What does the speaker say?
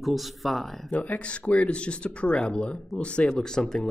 Equals 5. Now x squared is just a parabola. We'll say it looks something